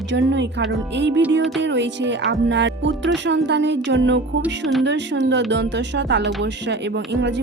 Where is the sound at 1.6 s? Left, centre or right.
Right.